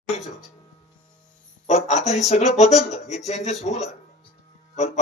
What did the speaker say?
होते. पण आता हे सगळं बदललं, हे चेंजेस होऊ लागले. पण.